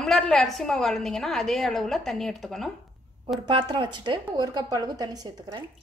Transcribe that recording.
டம்ளரில் அரிசி மாவு அளந்தீங்கன்னா அதே அளவில் தண்ணி எடுத்துக்கணும். ஒரு பாத்திரம் வச்சுட்டு 1 கப் அளவு தண்ணி சேர்த்துக்கிறேன்.